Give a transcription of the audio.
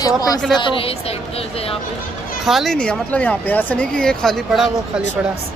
Shopping के लिए तो सेंटर्स है यहाँ पे, खाली नहीं है, मतलब यहाँ पे ऐसा नहीं कि ये खाली पड़ा वो खाली पड़ा।